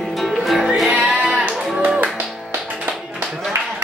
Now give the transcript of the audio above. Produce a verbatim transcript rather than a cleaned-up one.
Yeah.